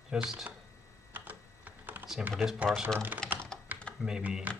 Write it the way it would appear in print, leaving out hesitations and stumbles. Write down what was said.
Just same for this parser. Maybe.